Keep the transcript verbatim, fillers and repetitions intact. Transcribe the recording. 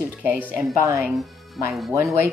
Suitcase and buying my one-way.